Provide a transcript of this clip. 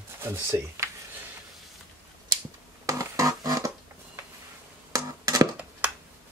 And see.